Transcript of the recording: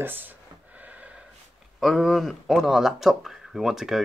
On our laptop, we want to go